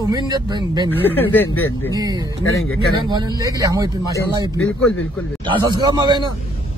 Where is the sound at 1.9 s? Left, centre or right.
Centre.